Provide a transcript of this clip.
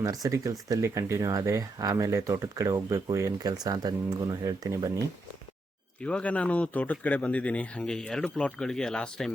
Nursery ಕೆಲಸದಲ್ಲಿ continue ಆದೆ. ಆಮೇಲೆ ತೋಟದ ಕಡೆ ಹೋಗಬೇಕು, ಏನು ಕೆಲಸ ಅಂತ ನಿಮಗೂ ಹೇಳ್ತೀನಿ ಬನ್ನಿ. ಇವಾಗ ನಾನು ತೋಟದ ಕಡೆ ಬಂದಿದ್ದೀನಿ. ಹಾಗೆ ಎರಡು ಪ್ಲಾಟ್ಗಳಿಗೆ ಲಾಸ್ಟ್ ಟೈಮ್.